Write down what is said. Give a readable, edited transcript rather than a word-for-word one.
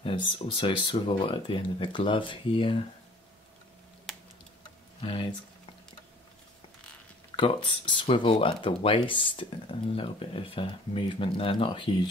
There's also swivel at the end of the glove here. It's got swivel at the waist, a little bit of movement there, not a huge